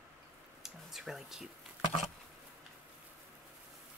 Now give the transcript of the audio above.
Oh, it's really cute.